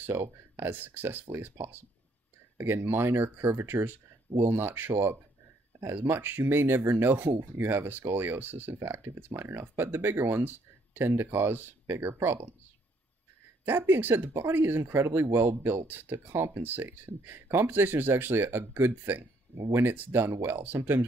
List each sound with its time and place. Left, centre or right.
0.0 s speech: right
2.6 s speech: right
13.7 s speech: right